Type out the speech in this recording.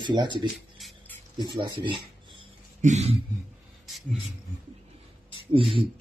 Fi láti bí. Fi láti bí.